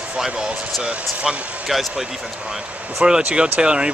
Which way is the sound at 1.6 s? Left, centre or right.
Centre.